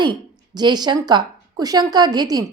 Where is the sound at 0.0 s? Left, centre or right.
Centre.